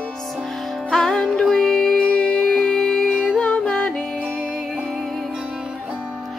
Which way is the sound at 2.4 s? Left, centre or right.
Centre.